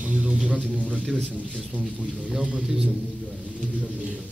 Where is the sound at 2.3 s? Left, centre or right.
Centre.